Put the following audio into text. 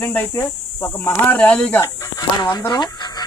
అయితే ఒక మహా ర్యాలీగా మనం అందరం.